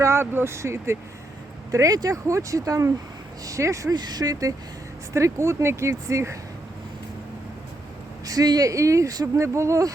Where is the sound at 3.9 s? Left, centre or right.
Right.